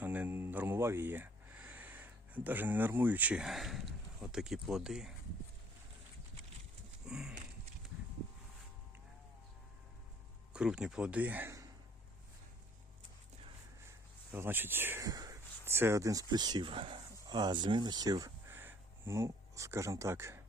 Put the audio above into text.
Не нормував її. Навіть не нормуючи, отакі плоди. Крупні плоди. Значить, це один з плюсів. А з мінусів, ну, скажімо так,